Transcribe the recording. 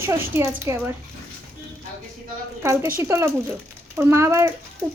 ষষ্ঠী আজকে, আবার কালকে শীতলা পুজো। ওর মা আবার।